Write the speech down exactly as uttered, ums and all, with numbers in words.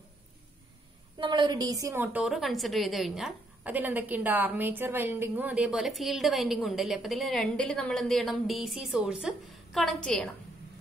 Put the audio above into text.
നമ്മളൊരു D C motor consider ചെയ്ത് കഴിഞ്ഞാൽ അതിലെന്തൊക്കെയുണ്ട്? ആർമേച്ചർ വൈൻഡിങ്ങും അതേപോലെ ഫീൽഡ് വൈൻഡിങ്ങും ഉണ്ട് അല്ലേ? അപ്പൊ ഇതിൽ രണ്ടിൽ നമ്മൾ എന്ത് ചെയ്യണം? D C source connect ചെയ്യണം.